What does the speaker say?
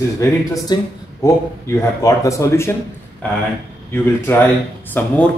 This is very interesting. Hope you have got the solution and you will try some more.